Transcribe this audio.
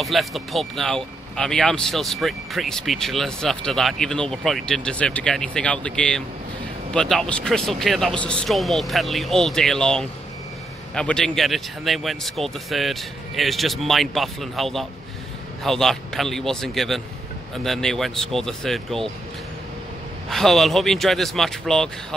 I've left the pub now. I mean, I'm still pretty speechless after that, even though we probably didn't deserve to get anything out of the game. But that was crystal clear. That was a stonewall penalty all day long. And we didn't get it. And they went and scored the third. It was just mind-baffling how that penalty wasn't given. And then they went and scored the third goal. Oh well, hope you enjoyed this match vlog.